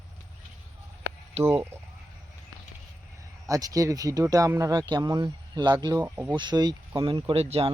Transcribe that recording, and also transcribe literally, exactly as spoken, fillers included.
তো আজকের ভিডিওটা আপনারা কেমন লাগলো অবশ্যই কমেন্ট করে জানাবেন।